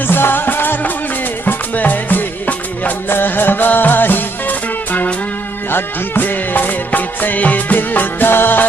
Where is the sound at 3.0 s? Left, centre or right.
Left.